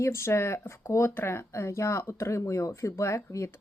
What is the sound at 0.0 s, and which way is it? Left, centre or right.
Speech, left.